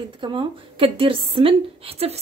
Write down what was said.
يدك ماما كدير السمن حتى في.